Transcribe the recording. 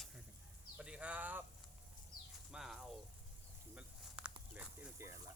สวัสดีครับ มาเอา มัน เหล็กที่เราแก่ละ